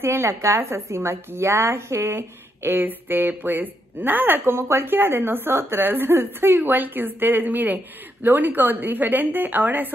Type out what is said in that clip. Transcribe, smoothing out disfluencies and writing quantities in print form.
En la casa, sin maquillaje, pues nada, como cualquiera de nosotras. Soy igual que ustedes, miren. Lo único diferente ahora es